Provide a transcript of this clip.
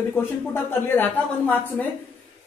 Question put up कर लिया जाता है 1 मार्क्स में।